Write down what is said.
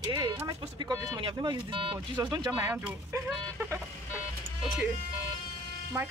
Hey, how am I supposed to pick up this money? I've never used this before. Jesus, don't jam my hand though. Okay. My